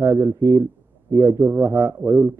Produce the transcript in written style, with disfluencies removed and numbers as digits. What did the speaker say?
هذا الفيل ليجرها.